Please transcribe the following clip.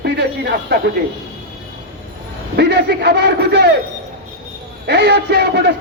বিদেশি নাস্তা খুঁজে, বিদেশি খাবার খুঁজে। এই হচ্ছে উপদেষ্টা।